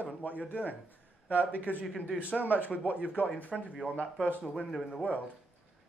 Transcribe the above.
What you're doing, because you can do so much with what you've got in front of you on that personal window in the world.